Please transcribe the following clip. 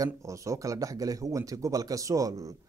Oo soo kala dhexgalay huwantii gobolka Sool.